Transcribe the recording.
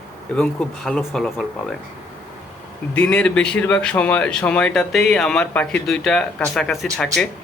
এবং খুব ভালো ফলাফল পাবেন। দিনের বেশিরভাগ সময়টাতেই আমার পাখি দুইটা কাছাকাছি থাকে।